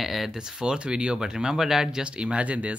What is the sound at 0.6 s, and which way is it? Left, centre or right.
Speech, right.